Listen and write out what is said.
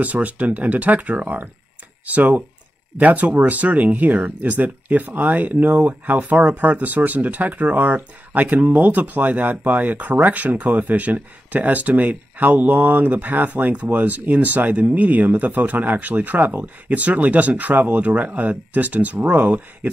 The source and detector are. So that's what we're asserting here, is that if I know how far apart the source and detector are, I can multiply that by a correction coefficient to estimate how long the path length was inside the medium that the photon actually traveled. It certainly doesn't travel a distance rho.